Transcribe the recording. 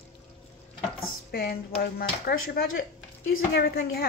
Spend low month grocery budget using everything you have.